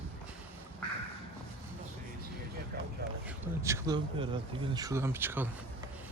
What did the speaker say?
Şuradan çıkılabilir herhalde. Gelin şuradan bir çıkalım.